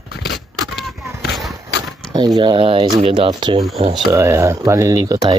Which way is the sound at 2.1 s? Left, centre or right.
Centre.